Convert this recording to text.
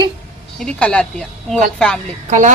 ఇది కలాతియా ఇంకొక ఫ్యామిలీ.